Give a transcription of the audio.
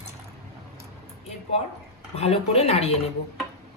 এরপর ভালো করে নাড়িয়ে নেব।